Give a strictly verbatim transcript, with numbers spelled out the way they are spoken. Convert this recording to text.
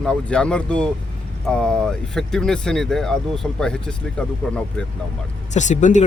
ನಾವು ಜಾಮರ್ದು ಇಫೆಕ್ಟಿವ್ನೆಸ್ ಏನಿದೆ, ಅದು ಸ್ವಲ್ಪ ಹೆಚ್ಚಿಸ್ಲಿಕ್ಕೆ ಅದು ಕೂಡ ನಾವು ಪ್ರಯತ್ನ ಮಾಡ್ತೀವಿ. ಸರ್, ಸಿಬ್ಬಂದಿಗಳು.